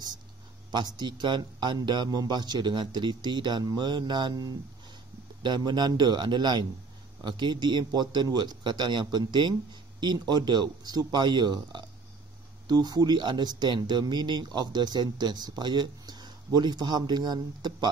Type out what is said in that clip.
Pastikan anda membaca dengan teliti dan menanda, underline, okay, the important words, perkataan yang penting, in order, supaya, to fully understand the meaning of the sentence, supaya boleh faham dengan tepat.